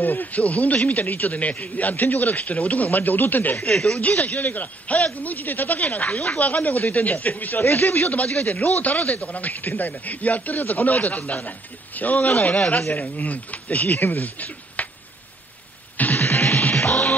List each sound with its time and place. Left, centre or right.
0.0 s speech: left
3.5 s speech: centre
4.0 s speech: left
16.0 s music: left
16.7 s music: centre